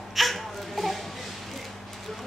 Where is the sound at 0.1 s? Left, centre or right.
Centre.